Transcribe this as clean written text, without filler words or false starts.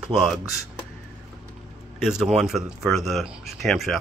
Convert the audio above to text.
Plugs is the one for the camshaft.